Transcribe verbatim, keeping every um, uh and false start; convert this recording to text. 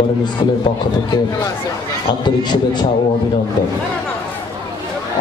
Model স্কুলের পক্ষ থেকে আন্তরিক শুভেচ্ছা ও অভিনন্দন।